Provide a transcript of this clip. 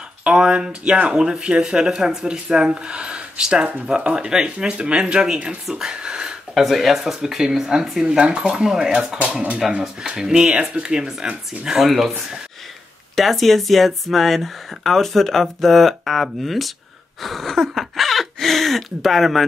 Und ja, ohne viel Firlefanz würde ich sagen, starten wir. Oh, ich möchte meinen Jogginganzug. Also erst was Bequemes anziehen, dann kochen oder erst kochen und dann was Bequemes? Nee, erst Bequemes anziehen. Und los. Das hier ist jetzt mein Outfit of the Abend. Bademantel.